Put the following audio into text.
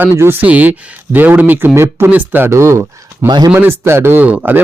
చూసి దేవుడు మీకు మెప్పునిస్తాడు, మహిమనిస్తాడు. అదే.